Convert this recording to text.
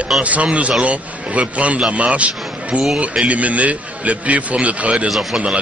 Ensemble, nous allons reprendre la marche pour éliminer les pires formes de travail des enfants dans la